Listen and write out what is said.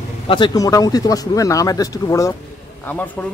আচ্ছা, একটু মোটামুটি তোমার শোরুমের নাম অ্যাড্রেসটা একটু বলে দাও। আমার শোরুম।